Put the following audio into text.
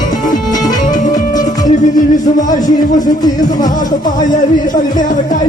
Επειδή વિશ્વાસી વસતી વાત પાયવી.